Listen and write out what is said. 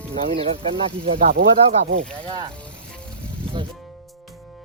નવી નગર કરી નાખી છે. ગાભો બતાવો, ગાભો.